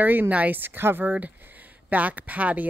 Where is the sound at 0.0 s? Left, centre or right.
Right.